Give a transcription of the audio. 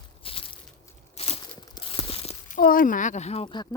โอ้ยหมากับเฮาคัก